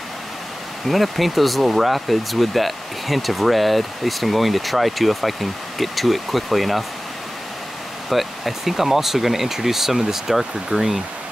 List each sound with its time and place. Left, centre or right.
0.8 s speech: centre
8.1 s speech: centre